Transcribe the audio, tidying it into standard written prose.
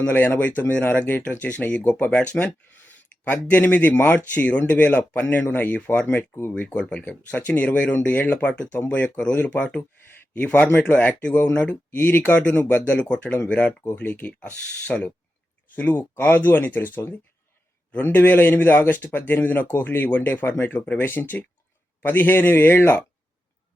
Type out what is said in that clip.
1989న అరంగేట్రం చేసిన ఈ గొప్ప బ్యాట్స్మెన్ 18 మార్చి 2012న ఈ ఫార్మేట్కు వీడ్కోలు పలికాడు. సచిన్ 22 ఏళ్ల పాటు 91 రోజుల పాటు ఈ ఫార్మేట్లో యాక్టివ్గా ఉన్నాడు. ఈ రికార్డును బద్దలు కొట్టడం విరాట్ కోహ్లీకి అస్సలు సులువు కాదు అని తెలుస్తోంది. 2008 ఆగస్టు 18న కోహ్లీ వన్డే ఫార్మేట్లో ప్రవేశించి 15 ఏళ్ల